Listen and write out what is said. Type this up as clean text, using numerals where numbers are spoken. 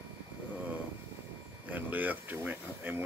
And left and went.